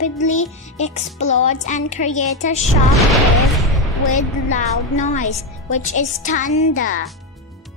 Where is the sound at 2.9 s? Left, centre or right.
Centre.